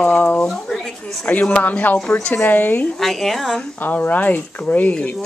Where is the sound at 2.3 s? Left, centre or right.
Left.